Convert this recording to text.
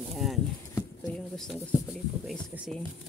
Yan. Ito yung gustong gusto ko dito guys kasi.